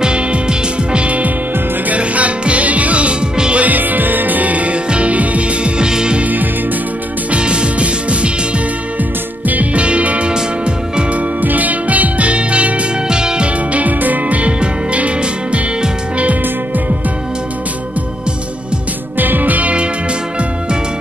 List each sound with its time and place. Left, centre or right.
0.0 s music: right
3.5 s music: right; by 6.1 s centre
6.2 s music: right
7.2 s music: right
9.8 s music: right
11.4 s music: right
13.1 s music: centre
13.7 s music: right
19.1 s music: right